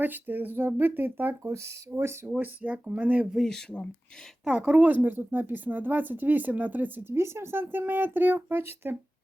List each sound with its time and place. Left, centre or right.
0.0 s a woman's voice: right
1.5 s speech: right
2.2 s speech: right
3.3 s speech: centre
4.4 s a woman's voice: centre; by 9.0 s right